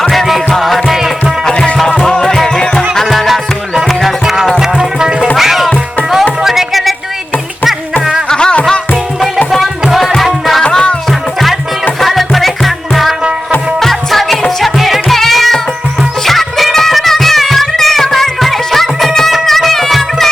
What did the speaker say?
ঘরে আলেক শহরে আল্লাহ রাসূল বিরাজ করে। বউ মরে গেলে 2 দিন কান্না, 3 দিন বন্ধ রান্না, স্বামী 4 দিন ভালো করে খান্না, 5-6 দিন শোকের ঢেউ, 7 দিনের বাদে আনবে আমার ঘরে, 7 দিনের বাদে আনবে।